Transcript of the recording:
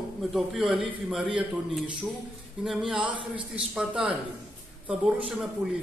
Με το οποίο αλείφει η Μαρία τον Ιησού είναι μια άχρηστη σπατάλη. Θα μπορούσε να πουληθεί.